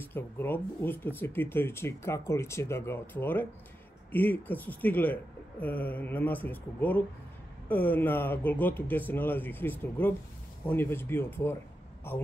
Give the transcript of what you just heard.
Hristov grob, usput se pitajući kako li će da ga otvore. I kad su stigle na Maslinsku goru, na Golgotu gde se nalazi Hristov grob, on je već bio otvoren. A